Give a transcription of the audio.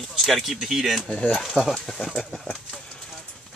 Just got to keep the heat in. Yeah.